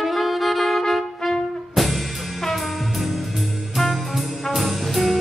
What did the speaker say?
(no speech)